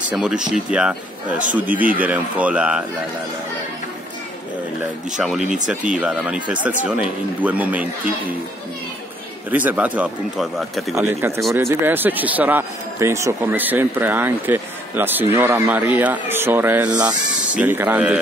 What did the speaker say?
Siamo riusciti a suddividere un po' diciamo, l'iniziativa, la manifestazione in due momenti riservati appunto a categorie alle categorie diverse. Ci sarà, penso come sempre, anche la signora Maria, sorella del grande.